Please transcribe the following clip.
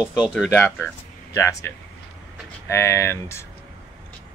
Filter adapter gasket. And